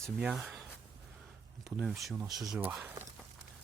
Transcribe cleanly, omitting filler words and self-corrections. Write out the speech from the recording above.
Сім'я. Подивимось, чи вона ще жива.